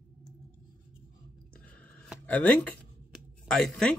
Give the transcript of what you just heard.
I think